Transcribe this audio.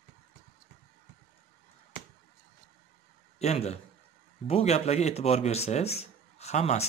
Endi bu gaplarga e'tibor bersangiz, hammasi.